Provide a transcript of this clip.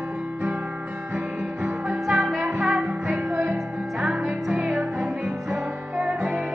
They put down their hats, they put down their tails, and they took away.